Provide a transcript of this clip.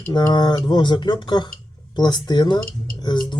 На двох закльопках пластина з